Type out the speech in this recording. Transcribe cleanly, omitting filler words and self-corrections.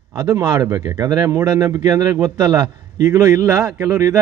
ಅದು ಮಾಡಬೇಕು. ಯಾಕಂದರೆ ಮೂಢನಂಬಿಕೆ ಅಂದರೆ ಗೊತ್ತಲ್ಲ, ಈಗಲೂ ಇಲ್ಲ, ಕೆಲವರು ಇದ್ದಾರೆ.